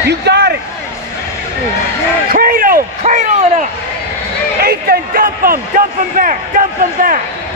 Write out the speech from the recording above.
You got it. Cradle, cradle it up. Ethan, dump him back, dump him back.